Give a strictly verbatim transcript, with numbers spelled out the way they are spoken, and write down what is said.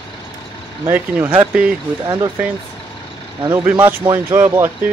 making you happy with endorphins, and it will be much more enjoyable activity.